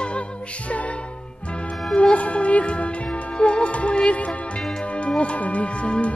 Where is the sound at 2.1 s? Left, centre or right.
Left.